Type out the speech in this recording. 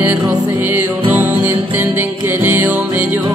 Roceo, non entenden que el é o mellor.